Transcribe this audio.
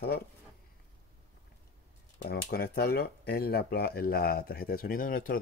Podemos conectarlo en la tarjeta de sonido de nuestro.